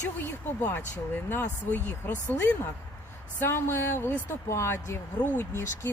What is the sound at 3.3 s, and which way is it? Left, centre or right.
Speech, left.